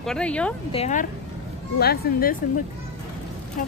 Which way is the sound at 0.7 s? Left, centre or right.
Centre.